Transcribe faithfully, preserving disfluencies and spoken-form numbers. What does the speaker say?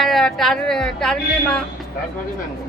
টার টারলেমা। Tarbari mango.